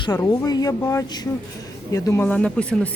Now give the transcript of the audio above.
Шаровий я бачу. Я думала, написано.